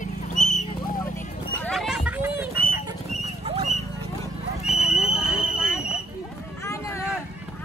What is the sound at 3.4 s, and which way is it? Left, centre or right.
Dog, right.